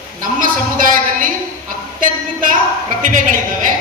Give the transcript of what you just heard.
ನಮ್ಮ ಸಮುದಾಯದಲ್ಲಿ ಅತ್ಯದ್ಭುತ ಪ್ರತಿಭೆಗಳಿದ್ದಾವೆ.